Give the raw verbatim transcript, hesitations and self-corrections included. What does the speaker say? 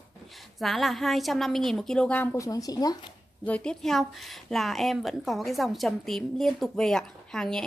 Giá là hai trăm năm mươi nghìn một ki lô gam cô chú anh chị nhé. Rồi tiếp theo là em vẫn có cái dòng trầm tím liên tục về ạ. Hàng nhà.